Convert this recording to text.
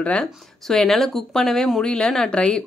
So என்னால் cook பண்ணவே முடியல. நான் ட்ரை.